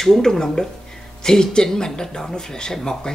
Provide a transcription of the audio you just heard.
Xuống trong lòng đất thì chính mảnh đất đó nó sẽ mọc cây.